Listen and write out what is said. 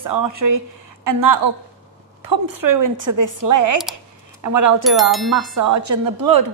Artery, and that'll pump through into this leg. And what I'll do, I'll massage, and the blood